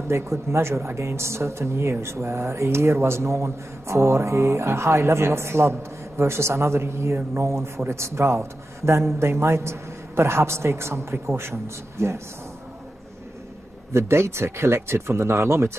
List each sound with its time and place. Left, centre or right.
0.1 s speech: right
13.9 s speech: right